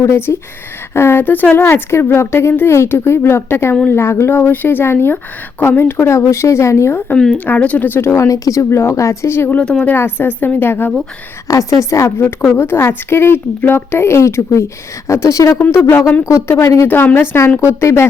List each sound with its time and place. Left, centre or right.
0.0 s speech: left
7.3 s speech: centre
8.1 s speech: left
9.6 s a woman's voice: centre
9.9 s speech: left
11.4 s speech: left
15.9 s speech: left
16.5 s speech: left
16.9 s speech: left